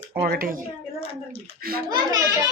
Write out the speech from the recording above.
1.